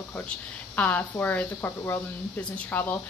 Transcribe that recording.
Coach for the corporate world and business travel.